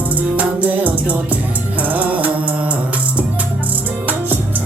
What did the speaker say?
안돼 어떡해. 아.